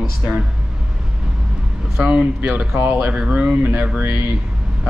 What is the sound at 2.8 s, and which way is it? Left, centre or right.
Speech, right.